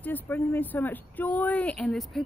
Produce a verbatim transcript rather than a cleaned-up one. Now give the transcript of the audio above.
Just brings me so much joy, and there's people.